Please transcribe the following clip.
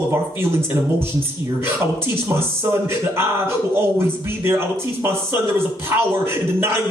Of our feelings and emotions here. I will teach my son that I will always be there. I will teach my son there is a power in denying.